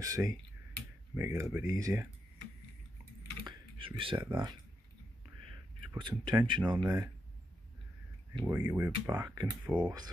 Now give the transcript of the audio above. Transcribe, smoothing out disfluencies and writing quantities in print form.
See, make it a little bit easier. Just reset that. Just put some tension on there and work your way back and forth.